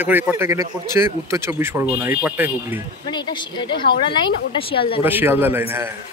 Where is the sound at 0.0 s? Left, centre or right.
Centre.